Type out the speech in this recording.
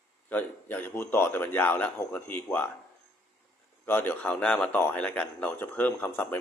ก็อยากจะพูดต่อแต่มันยาวแล้ว6 นาทีกว่า ก็เดี๋ยวคราวหน้ามาต่อให้แล้วกัน เราจะเพิ่มคำศัพท์ให